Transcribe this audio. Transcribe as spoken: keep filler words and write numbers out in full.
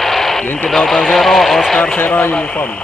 Yankee Delta Zero, Oscar Sierra Uniform.